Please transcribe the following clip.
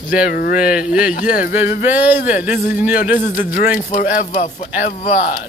David Ray, yeah, baby, baby. This is the drink forever, forever.